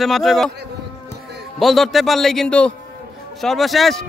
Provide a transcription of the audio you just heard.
মাত্র বল ধরতে পারলেই কিন্তু সর্বশেষ।